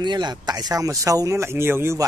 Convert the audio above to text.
Nghĩa là tại sao mà sâu nó lại nhiều như vậy?